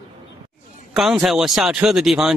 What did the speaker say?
刚才我下车的地方。